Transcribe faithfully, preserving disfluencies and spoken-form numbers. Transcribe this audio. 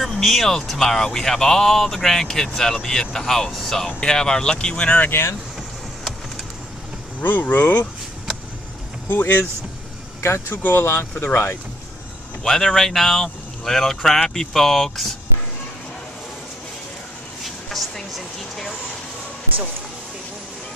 Meal tomorrow. We have all the grandkids that'll be at the house. So we have our lucky winner again, Ruru, who is got to go along for the ride. Weather right now, little crappy, folks. Things in detail. So.